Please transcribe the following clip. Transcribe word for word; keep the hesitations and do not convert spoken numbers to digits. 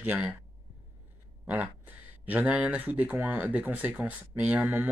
Je dis rien. Voilà. J'en ai rien à foutre des, con- des conséquences. Mais il y a un moment.